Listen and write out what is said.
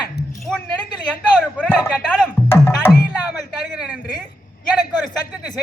உன்னிடத்தில் எந்த ஒரு பொருளை கேட்டாலும் தடையில்லாமல் தருகிறேன் என்று எனக்கு ஒரு சத்தியத்தை.